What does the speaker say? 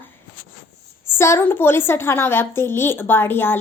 ಸರುಂಡ್ police ಠಾಣಾ ವ್ಯಾಪ್ತಿಯಲ್ಲಿ ಬಾಡಿಯಾಲಿ.